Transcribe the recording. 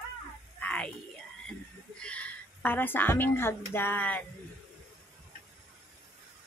Ayan. Para sa aming hagdan.